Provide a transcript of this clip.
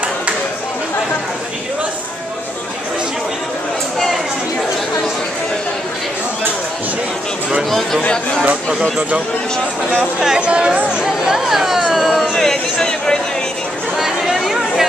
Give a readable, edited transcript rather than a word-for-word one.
Go, go, go, go, go. Hello. Hi. Hello. I didn't know you're graduating. I know you're.